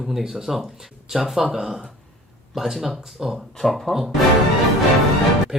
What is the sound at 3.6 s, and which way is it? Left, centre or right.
Speech, centre.